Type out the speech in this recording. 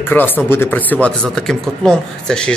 Прекрасно буде працювати за таким котлом. Це ще